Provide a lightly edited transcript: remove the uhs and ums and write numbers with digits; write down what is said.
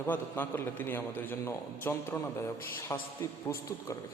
ইবাদত না করলে তিনি আমাদের জন্য যন্ত্রণাদায়ক শাস্তি প্রস্তুত করে।